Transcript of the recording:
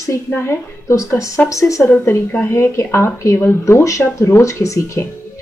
सीखना है तो उसका सबसे सरल तरीका है कि आप केवल 2 शब्द रोज के सीखें।